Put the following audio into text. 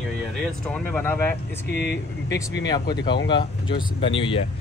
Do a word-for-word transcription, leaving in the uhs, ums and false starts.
हुई है, real stone में बना हुआ है। इसकी पिक्स भी मैं आपको दिखाऊंगा जो बनी हुई है।